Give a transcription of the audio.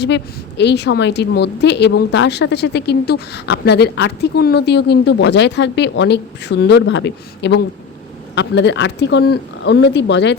এই সময়টির মধ্যে এবং তার সাথে সাথে কিন্তু আপনাদের আর্থিক উন্নতিও কিন্তু বজায় থাকবে অনেক সুন্দরভাবে এবং আপনাদের আর্থিক উন্নতি বজায়।